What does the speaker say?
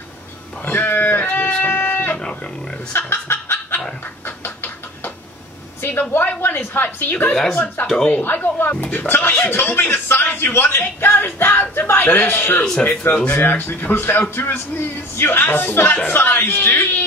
Yay! See, the white one is hype. See, you guys got one that dope. I got one. Tommy, you told me the size you wanted. It goes down to my That is true. It actually goes down to his knees. You asked for that size, dude.